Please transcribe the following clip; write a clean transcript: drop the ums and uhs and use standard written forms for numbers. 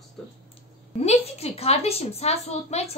Ne fikri kardeşim, sen soğutmaya